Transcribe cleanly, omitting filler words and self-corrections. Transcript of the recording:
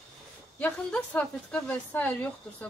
Yaxında salfetka və sair yoxdursa,